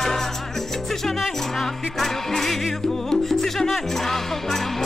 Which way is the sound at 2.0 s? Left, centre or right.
Centre.